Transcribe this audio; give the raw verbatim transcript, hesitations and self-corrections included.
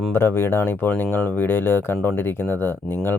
വീടാണ് ഇപ്പോൾ നിങ്ങൾ വീഡിയോയിൽ കണ്ടുകൊണ്ടിരിക്കുന്നത്. നിങ്ങൾ.